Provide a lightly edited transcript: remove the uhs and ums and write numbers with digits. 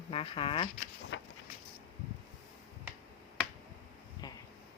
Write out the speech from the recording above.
นะคะ